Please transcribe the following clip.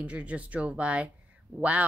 Just drove by. Wow.